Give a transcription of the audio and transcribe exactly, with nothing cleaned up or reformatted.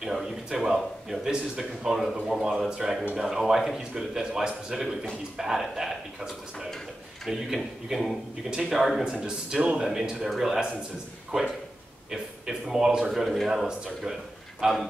You know, you can say, well, you know, this is the component of the war model that's dragging him down. Oh, I think he's good at this. Well, I specifically think he's bad at that because of this measurement. You know, you can, you can, you can take the arguments and distill them into their real essences quick, if, if the models are good and the analysts are good. Um,